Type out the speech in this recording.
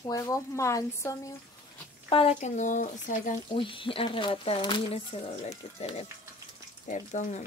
Juegos manso, mío, para que no se hagan, uy, arrebatada. Miren, se dobló este teléfono. Perdón.